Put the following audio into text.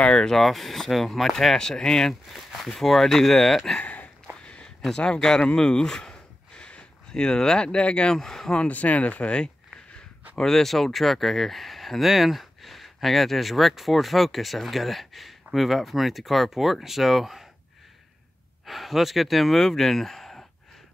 Tires off, so my task at hand before I do that is I've got to move either that daggum Honda Santa Fe or this old truck right here. And then I got this wrecked Ford Focus I've got to move out from underneath the carport. So let's get them moved and